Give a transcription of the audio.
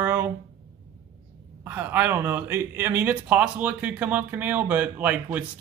I don't know. I mean, it's possible it could come up Kamael, but like with